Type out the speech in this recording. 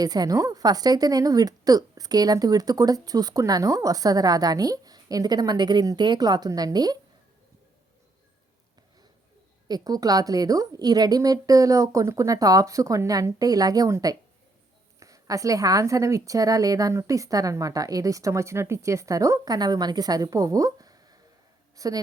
చేశాను. ఫస్ట్ అయితే నేను విడ్త్ స్కేల్ అంత విడ్త్ కూడా చూసుకున్నాను వస్తుందా రాదా అని. ఎందుకంటే మన దగ్గర ఇంతే క్లాత్ ఉందండి, ఎక్కువ క్లాత్ లేదు. ఈ రెడీమేడ్లో కొనుక్కున్న టాప్స్ కొన్ని అంటే ఇలాగే ఉంటాయి. అసలు హ్యాండ్స్ అనేవి ఇచ్చారా లేదా అన్నట్టు ఇస్తారనమాట. ఏదో ఇష్టం వచ్చినట్టు ఇచ్చేస్తారు, కానీ అవి మనకి సరిపోవు. సో నేను